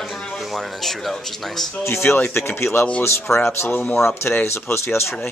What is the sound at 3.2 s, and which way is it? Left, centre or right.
Speech, left.